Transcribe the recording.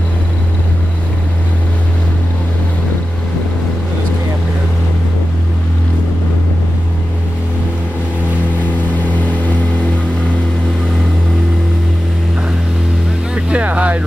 Look at this camp here. You can't hide.